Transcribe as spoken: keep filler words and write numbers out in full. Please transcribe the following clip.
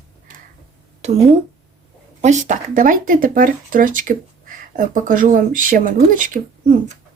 Тому ось так. Давайте тепер трошечки е, покажу вам ще малюночків. Ну,